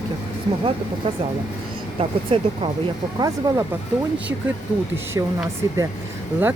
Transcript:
Як змогла, то показала. Так, оце до кави я показувала, батончики. Тут ще у нас іде.